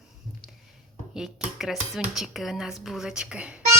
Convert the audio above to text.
Які красунчики у нас булочки.